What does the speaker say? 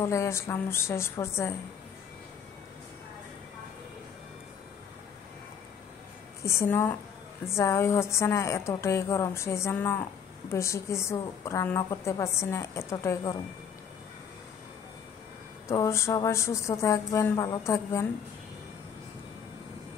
চলে আসলাম শেষ পর্যায়ে। কিচেনও যাওয়াই হচ্ছে না, এতটাই গরম, সেই জন্য বেশি কিছু রান্না করতে পারছি না, এতটাই গরম। তো সবাই সুস্থ থাকবেন, ভালো থাকবেন।